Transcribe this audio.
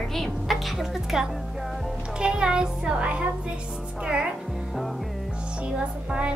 Game. Okay, let's go. Okay guys, so I have this skirt. She wasn't mine.